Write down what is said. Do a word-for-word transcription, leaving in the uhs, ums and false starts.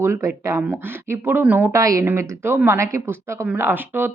పెట్టాము. ఇప్పుడు నూట ఎనిమిదితో మనకి పుస్తకంలో అష్టో.